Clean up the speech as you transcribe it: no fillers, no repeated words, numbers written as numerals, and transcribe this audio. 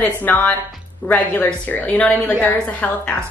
It's not regular cereal. You know what I mean? Like there is a health aspect.